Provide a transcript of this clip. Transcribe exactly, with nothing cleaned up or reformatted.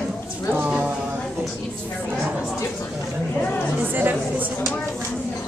Is it a, is it more?